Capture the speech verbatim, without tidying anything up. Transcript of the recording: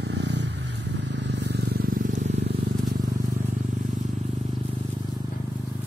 (no speech)